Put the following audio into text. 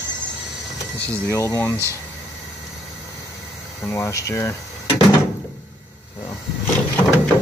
This is the old ones from last year. So.